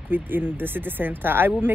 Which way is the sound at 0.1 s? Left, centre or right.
Right.